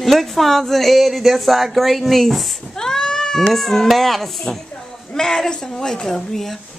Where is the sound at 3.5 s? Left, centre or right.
Centre.